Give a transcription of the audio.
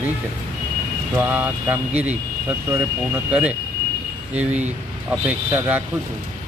છે, તો આ કામગીરી સત્વરે પૂર્ણ કરે એવી અપેક્ષા રાખું છું.